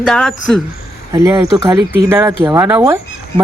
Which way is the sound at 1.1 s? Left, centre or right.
Centre.